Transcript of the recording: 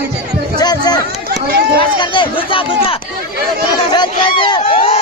चल चल, क्रॉस कर दे, घुस जा घुस जा, चल चल चल।